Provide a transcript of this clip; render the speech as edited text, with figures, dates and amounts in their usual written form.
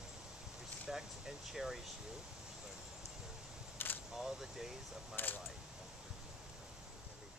Respect and cherish you all the days of my life. And repeat.